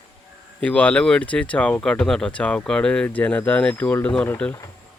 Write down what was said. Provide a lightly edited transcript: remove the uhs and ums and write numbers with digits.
ഈ വല മേടിച്ച് ചാവക്കാട്ട് നിന്നാട്ടോ. ചാവക്കാട് ജനത നെറ്റ് വേൾഡ് എന്ന് പറഞ്ഞിട്ട്.